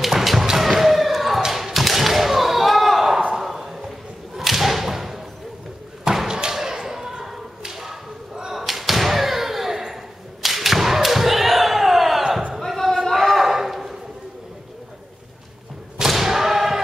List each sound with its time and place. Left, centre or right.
0.0 s a sound: centre
0.6 s slam: centre
1.5 s thump: centre
3.3 s a sound: centre
4.4 s whip: centre
6.2 s slam: right
7.6 s whip: centre
8.5 s thump: centre
10.4 s thump: centre
12.5 s a sound: centre
16.1 s thump: centre